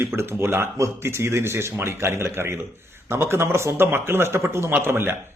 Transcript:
പ്പെടുത്തുമ്പോൾ ആത്മഹത്യ ചെയ്തതിനു ശേഷമാണ് ഈ കാര്യങ്ങളൊക്കെ അറിയുന്നത്. നമുക്ക് നമ്മുടെ സ്വന്തം മക്കൾ നഷ്ടപ്പെട്ടു എന്ന് മാത്രമല്ല,